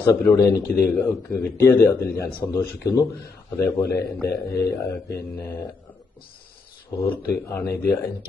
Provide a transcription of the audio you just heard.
വാട്സപ്പിലൂടെ എനിക്കിത് കിട്ടിയത്, അതിൽ ഞാൻ സന്തോഷിക്കുന്നു. അതേപോലെ എന്റെ പിന്നെ സുഹൃത്ത് ആണ് ഇത് എനിക്ക്.